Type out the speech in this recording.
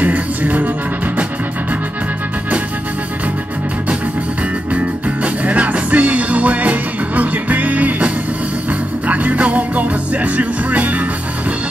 Into. And I see the way you look at me, like you know I'm gonna set you free.